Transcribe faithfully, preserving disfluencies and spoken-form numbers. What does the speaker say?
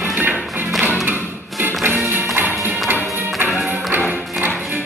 (no speech)